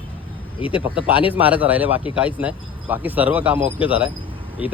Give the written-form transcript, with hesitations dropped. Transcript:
इथे फक्त पाणीच मारायचं राहिले, बाकी काहीच नाही. बाकी सर्व काम ओके झालंय. इथं.